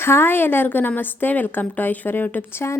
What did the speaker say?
Hi, ಎಲ್ಲರಿಗೂ ನಮಸ್ತೆ. Welcome to Aishwarya YouTube channel.